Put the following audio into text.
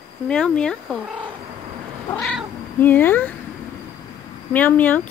Meow, meow. Yeah? Meow, meow.